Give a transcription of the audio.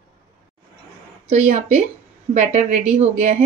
तो यहाँ पे बैटर रेडी हो गया है।